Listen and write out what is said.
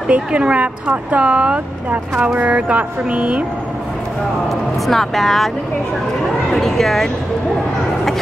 Bacon wrapped hot dog that Power got for me. It's not bad. Pretty good. I